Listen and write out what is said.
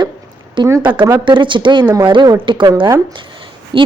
பின் பக்கமாக பிரிச்சுட்டு இந்த மாதிரி ஒட்டிக்கோங்க.